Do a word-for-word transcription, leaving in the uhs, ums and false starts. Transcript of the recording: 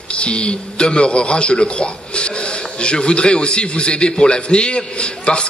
Qui demeurera, je le crois. Je voudrais aussi vous aider pour l'avenir parce